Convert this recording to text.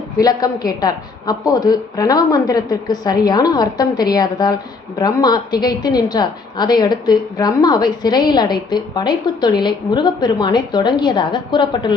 விளக்கம் கேட்டார். அப்போது பிரணவ மந்திரத்திற்கு சரியான அர்த்தம் தெரியாததால் பிரம்மா திகைத்து நின்றார். அதையடுத்து பிரம்மாவை சிறையில் அடைத்து படைப்புத் தொழிலை முருகப்பெருமானே தொடங்கியதாக கூறப்பட்டுள்ளது.